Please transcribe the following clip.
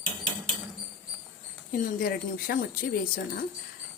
ಇನ್ನೊಂದು 2 ನಿಮಿಷ ಮುಚ್ಚಿ ಬೇಯಿಸೋಣ.